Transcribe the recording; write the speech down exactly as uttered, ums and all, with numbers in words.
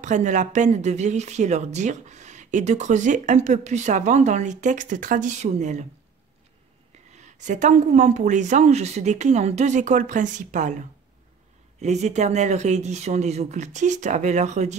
Prennent la peine de vérifier leurs dires et de creuser un peu plus avant dans les textes traditionnels. Cet engouement pour les anges se décline en deux écoles principales. Les éternelles rééditions des occultistes avec leurs.